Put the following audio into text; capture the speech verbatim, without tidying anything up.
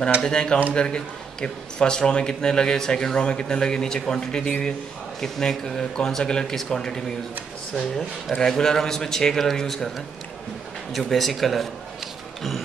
बनाते जाएं काउंट करके कि फर्स्ट रो में कितने लगे, सेकंड रो में कितने लगे, नीचे क्वांटिटी दी हुई है, कितने कौन सा कलर किस क्वांटिटी में यूज़ हुआ। सही है। रेगुलर हम इसमें छः कलर यूज़ कर रहे हैं जो बेसिक कलर है।